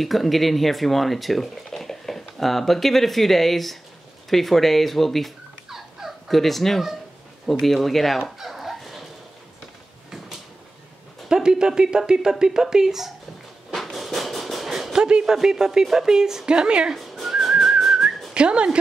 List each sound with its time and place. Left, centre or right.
0.0 s speech: centre
5.7 s turkey: centre
7.4 s speech: centre
8.2 s fowl: centre
11.2 s speech: centre
13.7 s a sound: centre
14.9 s a sound: centre
15.3 s speech: centre
16.9 s whistling: centre
18.3 s speech: right